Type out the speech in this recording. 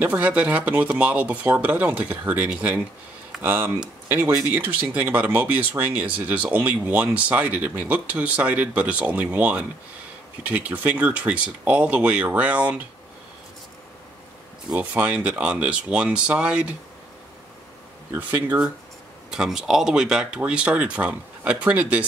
Never had that happen with a model before, but I don't think it hurt anything. Anyway, the interesting thing about a Moebius ring is it is only one-sided. It may look two-sided, but it's only one. If you take your finger, trace it all the way around, you will find that on this one side, your finger comes all the way back to where you started from. I printed this.